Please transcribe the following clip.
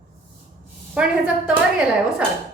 पण ह्याचा तळ गेलाय हो सारखं.